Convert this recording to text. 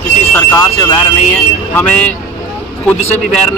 किसी सरकार से वैर नहीं है, हमें खुद से भी वैर।